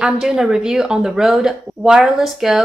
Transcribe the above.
I'm doing a review on the Rode Wireless Go.